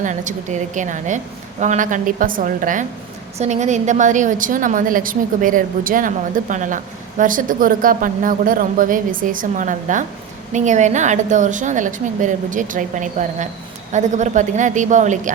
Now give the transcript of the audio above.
நினச்சிக்கிட்டு இருக்கேன் நான். வாங்கினா கண்டிப்பாக சொல்கிறேன். ஸோ நீங்கள் வந்து இந்த மாதிரி வச்சும் நம்ம வந்து லக்ஷ்மி குபேரர் பூஜை நம்ம வந்து பண்ணலாம். வருஷத்துக்கு ஒருக்கா பண்ணால் கூட ரொம்பவே விசேஷமானது தான். நீங்கள் வேணால் அடுத்த வருஷம் அந்த லக்ஷ்மி குபேரர் பூஜையை ட்ரை பண்ணி பாருங்கள். அதுக்கப்புறம் பார்த்திங்கன்னா தீபாவளிக்கு.